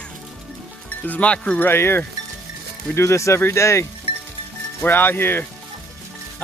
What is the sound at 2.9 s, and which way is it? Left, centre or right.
Speech, left.